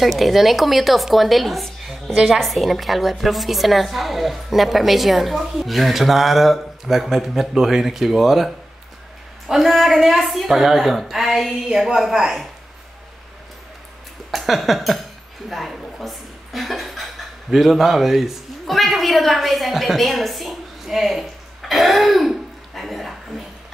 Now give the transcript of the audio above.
Certeza. Eu nem comi o tofu, ficou uma delícia. Mas eu já sei, né? Porque a Lu é profissa na parmegiana. Gente, a Nara vai comer pimenta do reino aqui agora. Ô, Nara, não é assim não. Pra garganta. Aí, agora vai. Vai, eu vou conseguir. Vira na vez. Como é que vira de uma vez aí bebendo assim? É. Vai melhorar, calma aí.